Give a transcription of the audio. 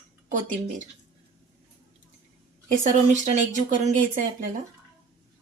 कोथिंबीर. हे सर्व मिश्रण एकजीव करून घ्यायचं आहे आपल्याला.